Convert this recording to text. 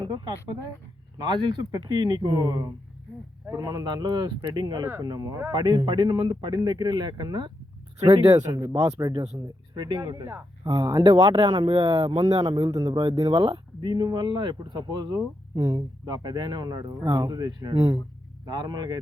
కాకపోతే నాజిల్స్ ప్రతి నీకు ఇప్పుడు మనం దాంట్లో స్ప్రెడ్డింగ్ కలుపుకున్నాము, పడిన మందు పడిన దగ్గరే లేకన్నా స్ప్రెడ్ చేస్తుంది, బాగా స్ప్రెడ్ చేస్తుంది. స్ప్రెడ్డింగ్ ఉంటుంది. అంటే వాటర్ ఏమైనా మందు ఏమైనా మిగులుతుంది బ్రో దీనివల్ల? దీనివల్ల ఇప్పుడు సపోజ్ ఆ పెద్ద ఉన్నాడు, మందు తెచ్చినాడు నార్మల్గా.